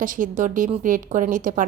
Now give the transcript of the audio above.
সিদ্ধ ডিম গ্রেট করে নিতে পারবেন।